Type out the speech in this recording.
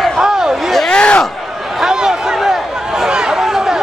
Oh, yeah. Yeah! I want some of that. I want some of that.